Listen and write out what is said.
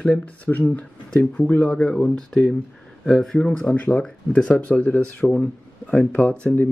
Klemmt zwischen dem Kugellager und dem Führungsanschlag. Und deshalb sollte das schon ein paar cm